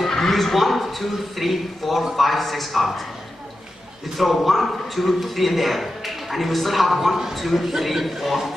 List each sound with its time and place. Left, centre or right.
0.0 s a sound: centre
1.4 s a man's voice: centre
4.5 s a man's voice: centre